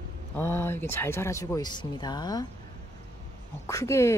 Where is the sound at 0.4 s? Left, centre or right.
Centre.